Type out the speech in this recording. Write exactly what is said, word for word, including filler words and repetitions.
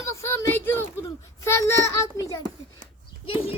Sana meydan okudum. Sarıları atmayacaksın. Yeşil.